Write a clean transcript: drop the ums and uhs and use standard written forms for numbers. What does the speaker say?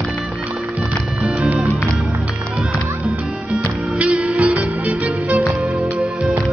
(no speech)